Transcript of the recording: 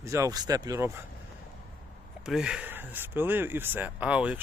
Взяв степлером, приспилив і все. А якщо